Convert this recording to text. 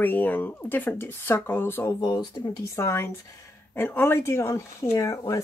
And different circles, ovals, different designs. And all I did on here was